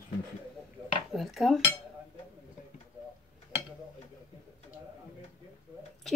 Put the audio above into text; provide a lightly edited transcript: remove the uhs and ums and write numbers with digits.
Welcome.